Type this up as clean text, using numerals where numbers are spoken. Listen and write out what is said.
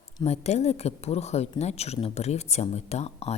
Метелики пурхають над чорнобривцями та.